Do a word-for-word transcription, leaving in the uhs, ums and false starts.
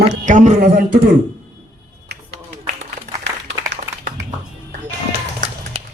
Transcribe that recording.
Kamrul Hasan Tutul.